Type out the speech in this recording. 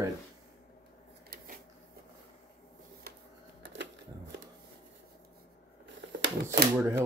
Let's see where the hell.